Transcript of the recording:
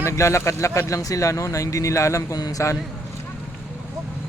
Naglalakad-lakad lang sila, no, na hindi nila alam kung saan.